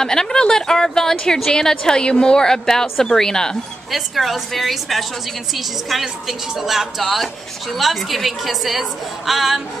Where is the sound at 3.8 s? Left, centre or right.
Centre.